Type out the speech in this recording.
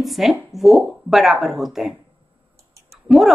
हैं वो बराबर होते हैं। मोर।